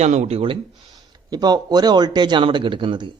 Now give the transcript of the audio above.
കൂട്ടിക്കോളി. ഇപ്പോൾ ഒരു വോൾട്ടേജാണ് ഇവിടെ കിടക്കുന്നത്.